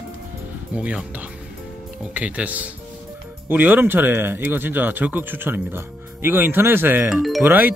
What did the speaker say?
모기약 딱. 오케이, 됐어. 우리 여름철에 이거 진짜 적극 추천입니다. 이거 인터넷에.